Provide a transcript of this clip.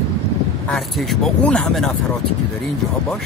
ارتش با اون همه نفراتی که داره اینجاها باشه.